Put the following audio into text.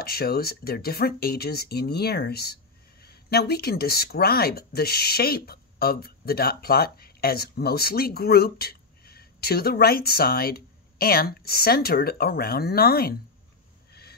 Shows their different ages in years. Now we can describe the shape of the dot plot as mostly grouped to the right side and centered around 9.